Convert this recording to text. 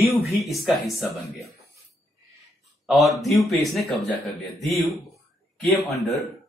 दीव भी इसका हिस्सा बन गया और दीव पे इसने कब्जा कर लिया। Diu came under